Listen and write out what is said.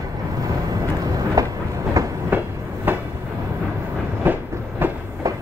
(no speech)